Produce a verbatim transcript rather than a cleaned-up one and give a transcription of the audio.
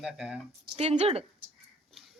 తిని చూడు.